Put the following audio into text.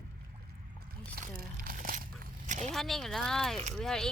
Oyster. Ay, haning na. We are.